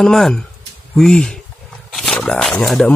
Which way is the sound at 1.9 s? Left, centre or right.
Centre.